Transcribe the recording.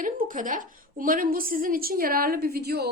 Bu kadar. Umarım bu sizin için yararlı bir video.